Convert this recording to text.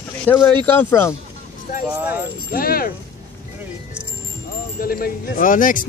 Sir, where you come from? There. Oh, next.